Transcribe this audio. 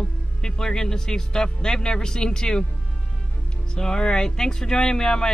People are getting to see stuff they've never seen too. So, alright, thanks for joining me on my